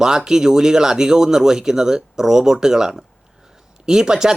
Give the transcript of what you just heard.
ബാക്കി ജോലികൾ അധികവും നിർവഹിക്കുന്നത് റോബോട്ടുകളാണ്. ഈ പശ്ചാത്തലത്തിൽ.